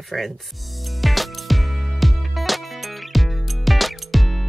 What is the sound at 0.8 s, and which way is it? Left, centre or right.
Music, centre.